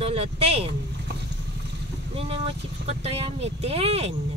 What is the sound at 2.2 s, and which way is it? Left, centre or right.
Speech, right.